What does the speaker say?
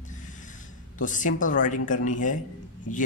तो simple writing करनी है। ये।